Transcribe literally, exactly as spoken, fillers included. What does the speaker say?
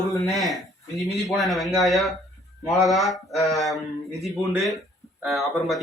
பொருள்னு மிஞ்சி மிஞ்சி போனால் என்ன, வெங்காயம், மிளகா, ஆம், இஞ்சி பூண்டு, அஹ் அப்புறம் பார்த்தீங்கன்னா.